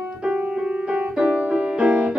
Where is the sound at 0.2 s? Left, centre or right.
Centre.